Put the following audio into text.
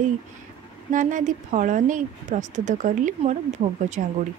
ଦେଇ ନାନାଦି ଫଳ ନେଇ ପ୍ରସ୍ତୁତ କରିଲି ମୋର ଭୋଗ ଚାଙ୍ଗୁଡ଼ି।